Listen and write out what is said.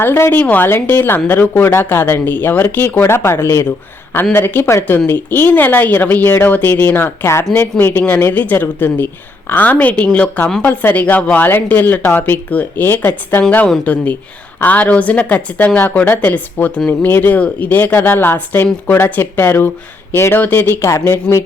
Already వాలంటీర్లు అందరూ కూడా కాదండి, ఎవరికీ కూడా పడలేదు, అందరికీ పడుతుంది. ఈ నెల 27వ తేదీన క్యాబినెట్ మీటింగ్ అనేది జరుగుతుంది. ఆ మీటింగ్లో కంపల్సరీగా వాలంటీర్ల టాపిక్ ఖచ్చితంగా ఉంటుంది. ఆ రోజున ఖచ్చితంగా కూడా తెలిసిపోతుంది. మీరు ఇదే కదా లాస్ట్ టైం కూడా చెప్పారు, 7వ తేదీ క్యాబినెట్ మీటింగ్.